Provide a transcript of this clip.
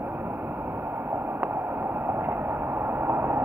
(no speech)